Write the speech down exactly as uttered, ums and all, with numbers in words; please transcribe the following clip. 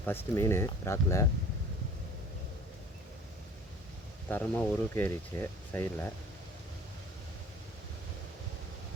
First மீன் ராக்கில் தரமாக உருவுக்கு ஏறிச்சு சைடில்.